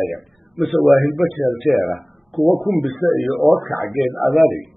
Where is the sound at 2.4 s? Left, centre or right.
Right.